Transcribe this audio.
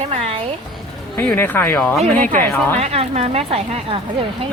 ช่ไหม ให้อยู่ในไข่เหรอ ให้อยู่ใน ไม่ให้แกะเหรอ ไข่ใช่ไหมอ่ะมาแม่ใส่ให้อ่ะเขาจะให้